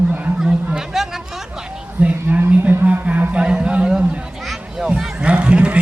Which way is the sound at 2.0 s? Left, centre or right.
Right.